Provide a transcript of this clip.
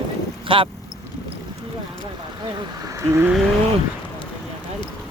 ครับ 400 500 บาท อืม ขายดี